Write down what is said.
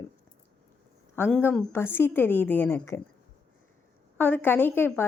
அங்கம் பசி தெரியுது எனக்கு. அவர் கணிகை.